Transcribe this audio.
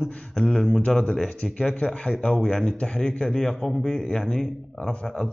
مجرد الاحتكاك أو يعني التحريك ليقوم ب يعني رفع.